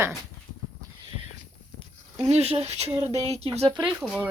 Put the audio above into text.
Вони вже вчора деякі запригували.